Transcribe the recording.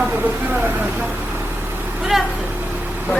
Burası.